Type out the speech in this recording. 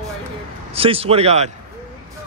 Say swear to God.